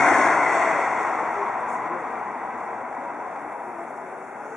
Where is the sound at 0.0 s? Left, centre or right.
Centre.